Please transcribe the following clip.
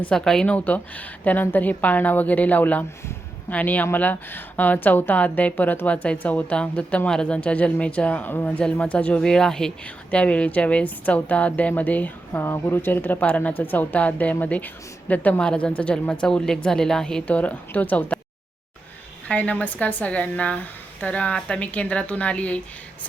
सकाळी नव्हतं. त्यानंतर हे पाळणा वगैरे लावला आणि आम्हाला चौथा अध्याय परत वाचायचा होता. दत्त महाराजांच्या जन्माचा जो वेळ आहे त्या वेळेच्या वेळेस चौथा अध्यायामध्ये, गुरुचरित्र पारायणाचा चौथा अध्यायामध्ये दत्त महाराजांचा जन्माचा उल्लेख झालेला आहे. तर तो चौथा. हाय, नमस्कार सगळ्यांना. तर आता मी केंद्रातून आली आहे.